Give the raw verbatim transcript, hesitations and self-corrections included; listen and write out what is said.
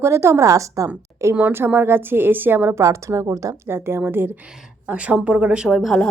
করে তো আমরা আসতাম। এই মনসামার কাছে এসে আমরা প্রার্থনা করতাম যাতে আমাদের সম্পর্কটা সবাই ভালো।